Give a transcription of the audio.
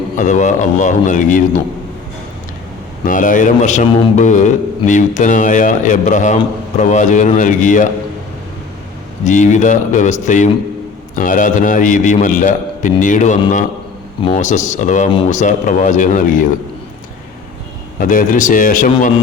അഥവാ അള്ളാഹു നൽകിയിരുന്നു. 4000 വർഷം മുമ്പ് നിയുക്തനായ എബ്രഹാം പ്രവാചകന് നൽകിയ ജീവിത വ്യവസ്ഥയും ആരാധനാരീതിയുമല്ല പിന്നീട് വന്ന മോസസ് അഥവാ മൂസ പ്രവാചകന് നൽകിയത്. അദ്ദേഹത്തിന് ശേഷം വന്ന